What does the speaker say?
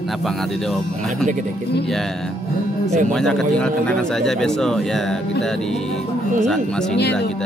Kenapa nggak ada omongan? Dikit-dikit. Ya, semuanya ketinggal kenangan saja besok ya. Kita di saat masih inilah kita.